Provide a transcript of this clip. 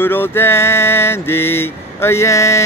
Dandy, a Yankee.